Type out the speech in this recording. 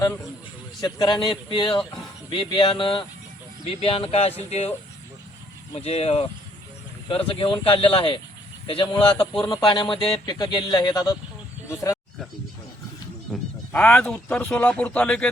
कारण शेतकऱ्याने बी बियाणं काय असेल ते म्हणजे कर्ज घेऊन काढलेलं आहे. त्याच्यामुळं आता पूर्ण पाण्यामध्ये पिकं गेलेली आहेत. आता दुसऱ्या आज उत्तर सोलापूर तालुक्यात.